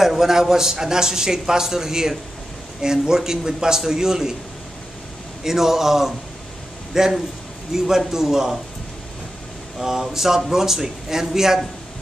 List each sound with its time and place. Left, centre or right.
0.0 s a man's voice: centre
5.4 s a man's voice: centre
9.8 s a man's voice: centre